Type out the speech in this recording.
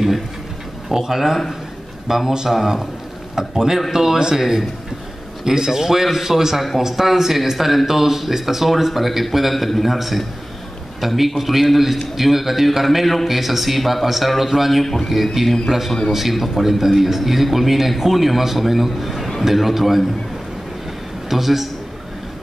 Ojalá vamos a poner todo ese esfuerzo, esa constancia en estar en todas estas obras para que puedan terminarse. También construyendo el Instituto Educativo de Carmelo, que es así, va a pasar al otro año porque tiene un plazo de 240 días y se culmina en junio más o menos del otro año. Entonces,